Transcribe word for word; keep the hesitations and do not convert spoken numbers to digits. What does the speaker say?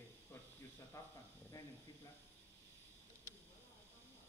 กดหยุด stop ก่อนได้หนึ่งคลิปแล้ว